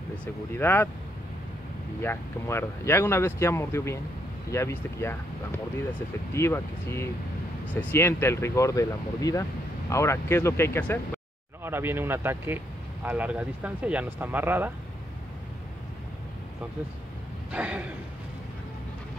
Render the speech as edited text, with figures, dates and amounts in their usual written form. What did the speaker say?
De seguridad y ya que muerda. Ya una vez que ya mordió bien, que ya viste que ya la mordida es efectiva, que sí se siente el rigor de la mordida. Ahora, ¿qué es lo que hay que hacer? Bueno, ahora viene un ataque a larga distancia, ya no está amarrada. Entonces,